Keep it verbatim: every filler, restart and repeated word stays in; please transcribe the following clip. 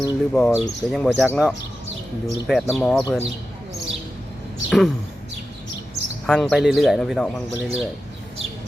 หรือบ่ก็ยังบ่จักเนาะ อยู่นำแพทย์นำหมอเพิ่น แม่น พังไปเรื่อยๆเนาะพี่น้องพังไปเรื่อยๆ